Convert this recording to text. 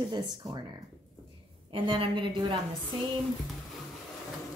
To this corner. And then I'm going to do it on the same.